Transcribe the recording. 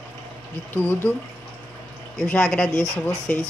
De tudo, eu já agradeço a vocês.